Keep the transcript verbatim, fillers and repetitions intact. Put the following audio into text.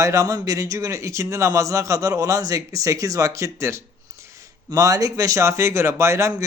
Bayramın birinci günü ikindi namazına kadar olan sekiz vakittir. Malik ve Şafii'ye göre bayram günü.